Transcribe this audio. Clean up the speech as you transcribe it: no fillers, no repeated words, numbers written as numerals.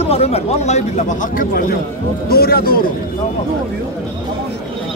Var Ömer. Vallahi billahi bak hakkın var diyorum. Doğruya doğru. Ne oluyor?